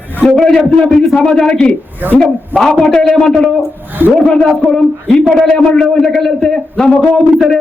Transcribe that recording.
నేను ఒకటే చెప్తున్నా బీసీ సమాజానికి, ఇంకా ఆ పటేల్ ఏమంటాడు నోటు దాచుకోవడం, ఈ పటేల్ ఏమంటాడు ఇంటికి వెళ్తే నా ముఖం పంపిస్తారే.